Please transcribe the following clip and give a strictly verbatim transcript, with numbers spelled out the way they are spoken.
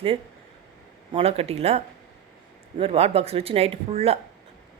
மொளை கட்டிக்கலாம். இந்த மாதிரி ஹாட் பாக்ஸ் வச்சு நைட்டு ஃபுல்லாக.